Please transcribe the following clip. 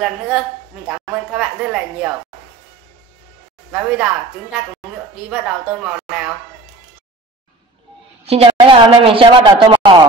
Lần nữa, mình cảm ơn các bạn rất là nhiều. Và bây giờ chúng ta cùng đi bắt đầu tô màu nào. Xin chào các bạn, hôm nay mình sẽ bắt đầu tô màu.